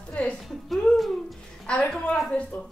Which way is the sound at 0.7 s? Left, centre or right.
Centre.